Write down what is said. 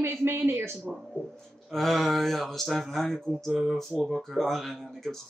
Even mee in de eerste bocht. Ja, Stijn van Heijnen komt volle bak aanrennen en ik heb het